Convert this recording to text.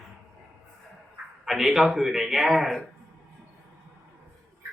อันนี้ก็คือในแง่